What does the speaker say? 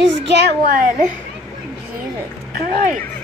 Just get one. Jesus Christ.